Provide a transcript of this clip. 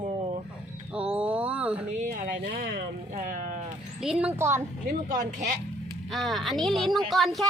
โม อ๋อ อันนี้อะไรนะ ลิ้นมังกร ลิ้นมังกรแคะ อันนี้ลิ้นมังกรแค่